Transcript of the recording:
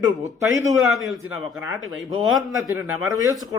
ముత్తైదువులా నిలిచిన ఒకనాటి వైభవోన్నతిని నెమరవేసుకు.